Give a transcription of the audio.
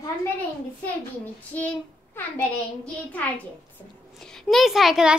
Pembe rengi sevdiğim için pembe rengi tercih ettim. Neyse arkadaşlar.